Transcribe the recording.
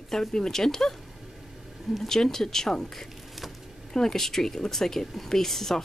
That would be magenta? Magenta chunk. Kind of like a streak. It looks like it bases off.